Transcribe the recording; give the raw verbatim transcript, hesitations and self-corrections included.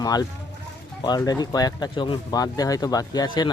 মাল অলরেডি কয়েকটা চোঙ বাঁধতে হয়তো বাকি আছে না।